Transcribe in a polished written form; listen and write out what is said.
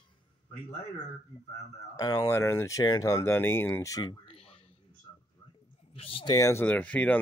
But he later, you found out. I don't let her in the chair until I'm done eating. She stands with her feet on